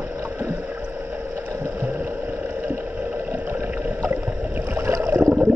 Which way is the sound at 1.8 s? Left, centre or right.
Right.